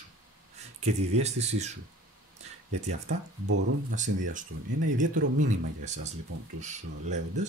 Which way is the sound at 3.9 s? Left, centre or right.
Right.